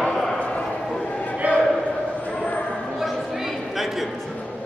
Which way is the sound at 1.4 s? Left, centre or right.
Right.